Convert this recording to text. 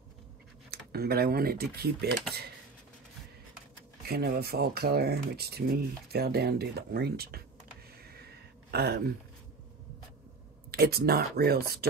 But I wanted to keep it kind of a fall color, which to me fell down to the orange. It's not real sturdy.